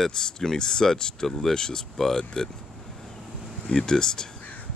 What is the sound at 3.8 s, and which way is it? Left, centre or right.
Speech, centre.